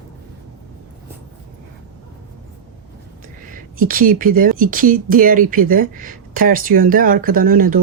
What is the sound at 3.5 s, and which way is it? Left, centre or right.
Speech, centre.